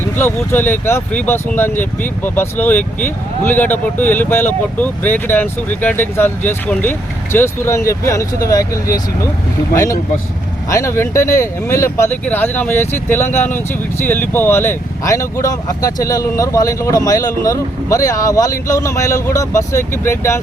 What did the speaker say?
ఇంట్లో కూర్చోలేక free bus ఉందని చెప్పి బస్సులో ఎక్కి ఉల్లిగడ్డ పొట్టు, ఎల్లిపాయల పొట్టు, break dance, recording చేసుకోండి చేస్తుర్రని చెప్పి అనుచిత వ్యాఖ్యలు చేసిండు. ఆయన వెంటనే ఎమ్మెల్యే పదవికి రాజీనామా చేసి తెలంగాణ నుంచి విడిచి వెళ్ళిపోవాలి. ఆయనకు కూడా అక్క చెల్లెళ్ళు ఉన్నారు, వాళ్ళ ఇంట్లో కూడా మహిళలు ఉన్నారు. మరి వాళ్ళ ఇంట్లో ఉన్న మహిళలు కూడా బస్సు ఎక్కి బ్రేక్ డ్యాన్స్.